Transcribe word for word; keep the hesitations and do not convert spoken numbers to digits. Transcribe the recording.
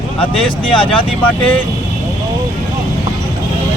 આ દેશની આઝાદી માટે.